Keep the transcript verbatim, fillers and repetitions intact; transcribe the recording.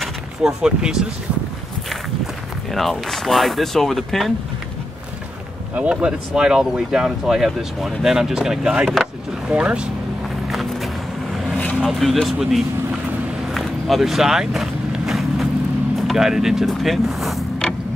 Four foot pieces. And I'll slide this over the pin. I won't let it slide all the way down until I have this one, and then I'm just gonna guide this into the corners. I'll do this with the other side. Guide it into the pin.